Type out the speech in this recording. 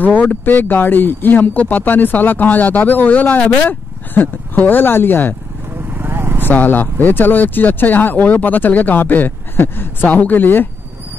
Road पे गाड़ी, ये हमको पता नहीं साला कहाँ जाता है। ओयो लाया बे, ओयो ला लिया है साला। ये चलो एक चीज अच्छा, यहाँ ओयो पता चल गया कहाँ पे है साहू के लिए।